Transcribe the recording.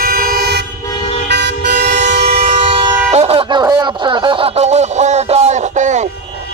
This is New Hampshire. This is the live free or die state.